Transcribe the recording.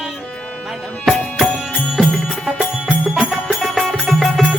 மனம்.